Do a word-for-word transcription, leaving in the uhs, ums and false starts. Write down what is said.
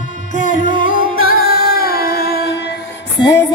करूँगा।